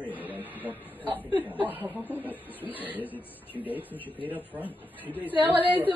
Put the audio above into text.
Like the perfect guy. But the sweet part is, it's two dates and she paid up front. 2 dates. Salaamaaleykum.